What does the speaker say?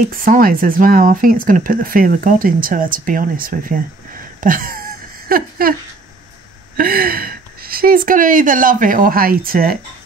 Big size as well. I think it's going to put the fear of God into her, to be honest with you. But she's going to either love it or hate it.